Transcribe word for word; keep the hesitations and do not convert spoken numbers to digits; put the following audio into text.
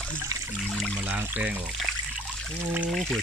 อืมมาล้างแป้งออก โอ้หัว